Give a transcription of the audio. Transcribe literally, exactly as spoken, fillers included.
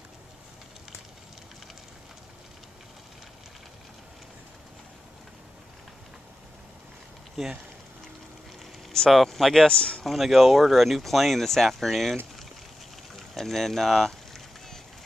Yeah. So I guess I'm gonna go order a new plane this afternoon, and then uh,